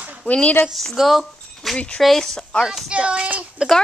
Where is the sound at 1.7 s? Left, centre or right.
Left.